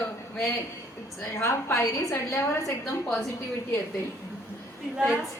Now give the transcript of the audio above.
म्हणजे ह्या पायरी चढल्यावरच एकदम पॉझिटिव्हिटी येते. तिला. तेच.